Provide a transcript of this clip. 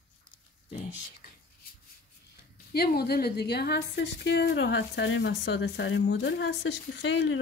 به این شکل. یه مدل دیگه هستش که راحت ترین و ساده ترین مدل هستش که خیلی.